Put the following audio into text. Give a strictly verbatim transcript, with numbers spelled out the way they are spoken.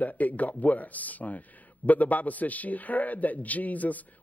It got worse. Right. But the Bible says she heard that Jesus